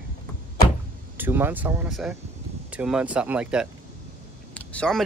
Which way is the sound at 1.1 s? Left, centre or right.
Centre.